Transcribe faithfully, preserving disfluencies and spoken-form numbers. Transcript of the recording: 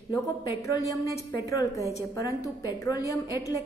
લોકો પેટ્રોલિયમને જ પેટ્રોલ કહે છે, પરંતુ પેટ્રોલિયમ એટલે